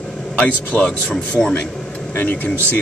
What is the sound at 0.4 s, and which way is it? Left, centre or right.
Speech, left.